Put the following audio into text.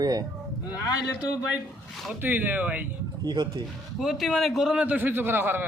আইলে তো ভাই ক্ষতি হয়ে যাবে ভাই। কি ক্ষতি? ক্ষতি মানে গরমে তো সহ্য করা পারবে।